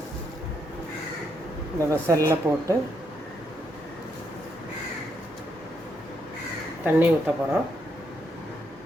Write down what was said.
இந்த வெசலில் போட்டு தண்ணி ஊற்ற போகிறோம்.